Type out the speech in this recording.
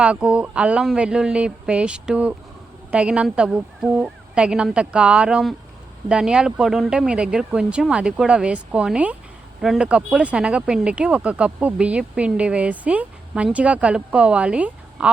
అల్లం వెల్లుల్లి పేస్టు, తగినంత ఉప్పు, తగినంత కారం, ధనియాల పొడి ఉంటే మీ దగ్గర కొంచెం అది కూడా వేసుకొని 2 కప్పులు శనగపిండికి 1 కప్పు బియ్యం పిండి వేసి మంచిగా కలుపుకోవాలి.